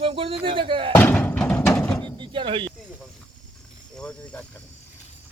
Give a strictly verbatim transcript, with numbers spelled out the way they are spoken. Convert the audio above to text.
করে দিতে বিচার হয়ে। এভাবে যদি গাছ কাটে।